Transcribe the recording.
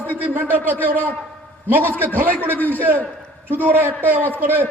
রাজনীতি মেন্টালটাকে ওরা মগজকে ধলাই করে দিয়েছে। শুধু ওরা একটাই আওয়াজ করে।